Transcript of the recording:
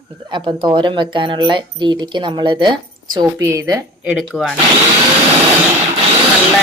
അപ്പം തോരൻ വെക്കാനുള്ള രീതിക്ക് നമ്മളിത് ചോപ്പ് ചെയ്ത് എടുക്കുവാണ്. നല്ല.